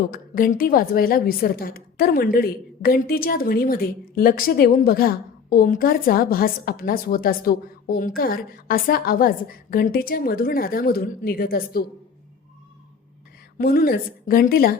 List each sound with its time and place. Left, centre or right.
0.1 s a woman's voice: left
13.6 s a woman's voice: left